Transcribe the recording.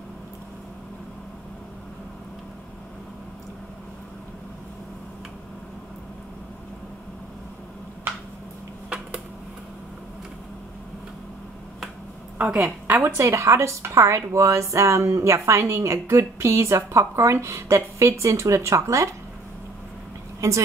Okay, I would say the hardest part was finding a good piece of popcorn that fits into the chocolate. And so